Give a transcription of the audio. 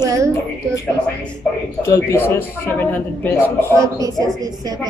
12 pieces. 12 pieces, 700 pesos. 12 pieces is 7.